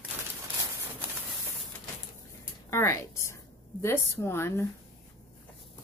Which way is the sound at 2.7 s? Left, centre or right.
Centre.